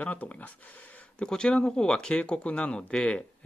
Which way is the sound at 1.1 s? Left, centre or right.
Centre.